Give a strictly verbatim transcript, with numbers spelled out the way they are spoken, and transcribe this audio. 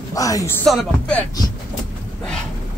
Ah, you son of a bitch!